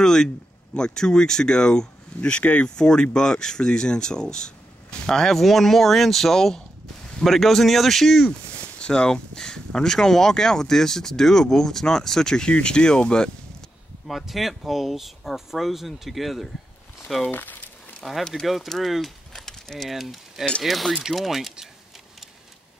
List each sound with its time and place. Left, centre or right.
0.0 s speech: centre
8.3 s speech: centre
14.0 s speech: centre
17.3 s speech: left
18.3 s speech: centre
19.9 s speech: centre